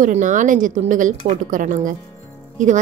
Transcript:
ஒரு 4-5 துண்டுகள் போட்டுக்கிறணுங்க. இது.